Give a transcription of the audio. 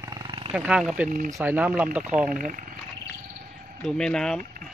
ข้างๆก็เป็นสายน้ำลำตะคองนะครับ ดูแม่น้ำ